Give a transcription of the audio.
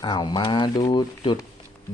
อ้าวมาดูจุด